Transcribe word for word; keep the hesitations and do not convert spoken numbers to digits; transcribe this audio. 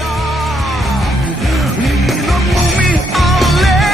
Niin on mumi.